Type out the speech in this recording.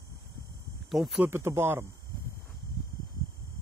Don't flip at the bottom.